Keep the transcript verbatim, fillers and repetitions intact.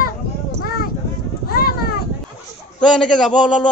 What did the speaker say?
তো এনেকৈ যাব ওলালোঁ।